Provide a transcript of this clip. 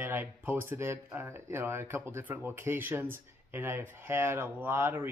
And I posted it, at a couple different locations, and I've had a lot of